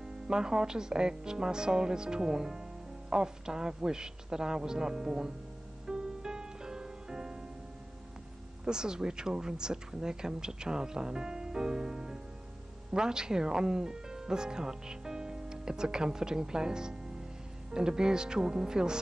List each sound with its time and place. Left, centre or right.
0.0 s a woman's voice: centre
5.9 s music: centre
8.6 s a woman's voice: centre